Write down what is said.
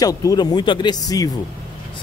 Altura, muito agressivo.